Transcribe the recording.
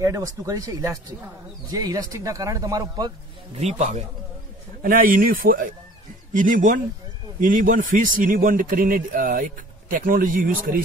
Add વસ્તુ કરી છે ઇલાસ્ટિક, જે ઇલાસ્ટિકના કારણે તમારો પગ ગ્રીપ આવે. અને આ યુનિબોન્ડ ફિશ યુનિબોન્ડ કરીને એક ટેકનોલોજી યુઝ કરી.